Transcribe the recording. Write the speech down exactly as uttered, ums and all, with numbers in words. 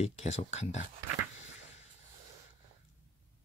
계속한다.